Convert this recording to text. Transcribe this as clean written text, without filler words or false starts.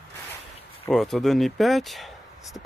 От, 1,5. З.